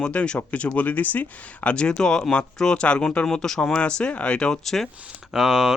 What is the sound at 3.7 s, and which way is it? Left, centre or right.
Speech, left.